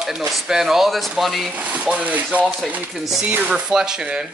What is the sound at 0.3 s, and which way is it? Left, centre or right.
Speech, centre.